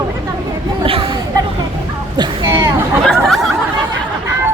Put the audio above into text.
แล้วดูเคส แก้ว